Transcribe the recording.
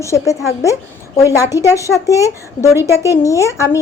শেপে থাকবে। ওই লাঠিটার সাথে দড়িটাকে নিয়ে আমি।